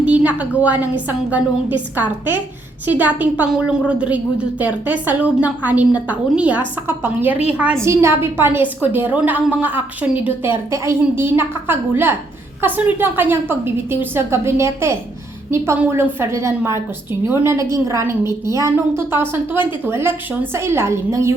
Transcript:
Hindi nakagawa ng isang ganoong diskarte si dating Pangulong Rodrigo Duterte sa loob ng 6 na taon niya sa kapangyarihan. Sinabi pa ni Escudero na ang mga aksyon ni Duterte ay hindi nakakagulat kasunod ng kanyang pagbibitiw sa gabinete ni Pangulong Ferdinand Marcos Jr. na naging running mate niya noong 2022 election sa ilalim ng